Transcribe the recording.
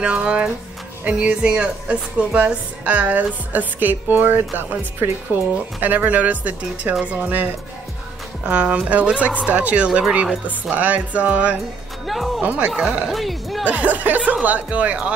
On and using a school bus as a skateboard. That one's pretty cool. I never noticed the details on it. And it looks like Statue of Liberty with the slides on. No! Oh my god. Please, no! There's a lot going on.